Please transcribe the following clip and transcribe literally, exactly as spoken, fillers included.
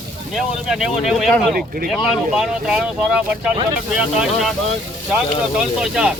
નેવું રૂપિયા, નેવું, નેવું, એકાણું, એકાણું, બાણું, ત્રાણું, ચોરાણું, પંચાણું, બે, ત્રણ, ચાર, ચાર રૂપિયા, ત્રણસો ચાર.